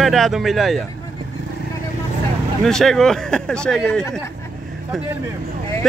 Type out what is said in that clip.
Verdade o milho aí, ó. Não chegou, cheguei. Só dele mesmo.